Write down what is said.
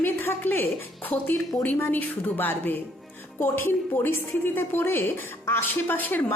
থাকলে ক্ষতির পরিমাণই শুধু বাড়বে। কঠিন পরিস্থিতিতে পড়ে আশেপাশের।